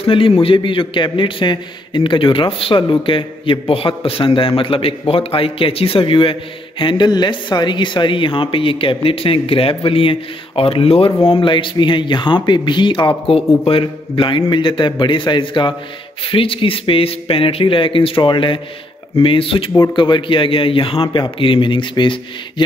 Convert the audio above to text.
Personally मुझे भी जो कैबिनेट्स हैं इनका जो रफ सा लुक है ये बहुत पसंद है, मतलब एक बहुत आई कैची सा व्यू है। हैंडल लेस सारी की सारी यहाँ पे ये कैबिनेट्स हैं, ग्रैब वाली हैं और lower warm lights भी हैं। यहाँ पे भी आपको ऊपर ब्लाइंड मिल जाता है बड़े साइज़ का। फ्रिज की स्पेस, पेनेट्री रैक इंस्टॉल्ड है, main switch board cover किया गया है। यहाँ पे आपकी रिमेनिंग स्पेस।